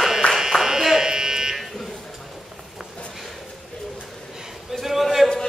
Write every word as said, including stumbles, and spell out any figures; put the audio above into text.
はい、それまで。